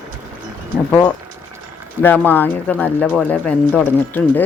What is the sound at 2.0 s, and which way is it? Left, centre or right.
Speech, centre.